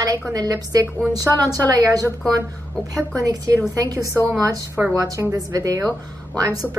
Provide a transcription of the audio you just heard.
عليكم ال lipstick، وان شاء الله ان شاء الله يعجبكم، وبحبكم كثير، و thank you so much for watching this video، و I'm super.